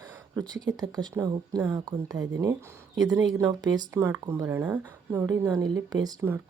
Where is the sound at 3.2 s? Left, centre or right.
Centre.